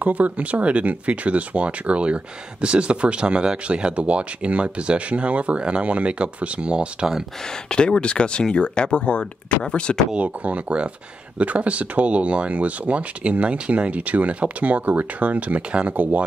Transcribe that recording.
Covert, I'm sorry I didn't feature this watch earlier. This is the first time I've actually had the watch in my possession, however, and I want to make up for some lost time. Today we're discussing your Eberhard Traversetolo chronograph. The Traversetolo line was launched in 1992 and it helped to mark a return to mechanical watches.